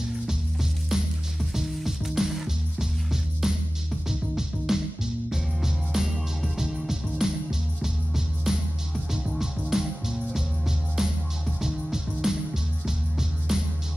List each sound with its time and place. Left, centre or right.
1.4 s music: centre
6.6 s music: centre
7.2 s music: centre
8.5 s music: centre
13.5 s music: centre